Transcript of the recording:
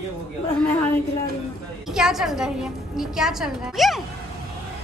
बस मैं खाने खिला रही हूँ। क्या चल रहा है ये क्या चल रहा है? ये?